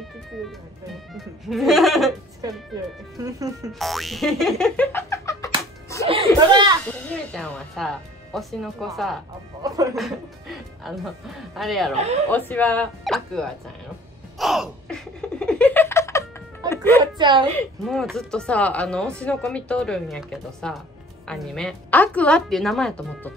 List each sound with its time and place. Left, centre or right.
1.1 s speech: centre
3.2 s speech: centre
3.7 s boing: centre
6.0 s music: centre
6.9 s speech: centre
9.6 s speech: centre
9.9 s speech: centre
11.9 s speech: right
12.3 s speech: centre
14.4 s laughter: centre
17.0 s speech: centre
17.6 s speech: centre